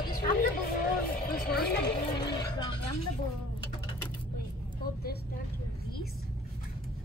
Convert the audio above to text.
I'm the balloon. I'm the balloon. I'm the balloon. Wait, hold this down to release.